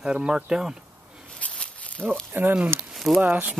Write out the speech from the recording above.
Had them marked down. Oh, and then the last,